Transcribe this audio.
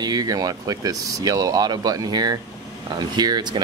You're going to want to click this yellow auto button here. Here it's going